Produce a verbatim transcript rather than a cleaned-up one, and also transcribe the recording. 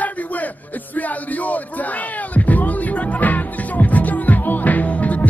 Everywhere, it's reality all the time. For real, if you only recognize the show skill in the art. The